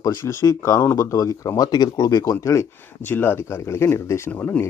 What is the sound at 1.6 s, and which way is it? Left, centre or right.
Speech, left.